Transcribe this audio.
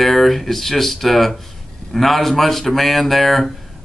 There, it's just not as much demand there.